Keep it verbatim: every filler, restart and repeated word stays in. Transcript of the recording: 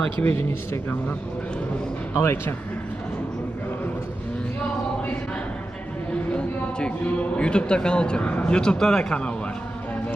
Takip edin Instagram'dan. Alayken. YouTube'da kanal. YouTube'da da kanal var.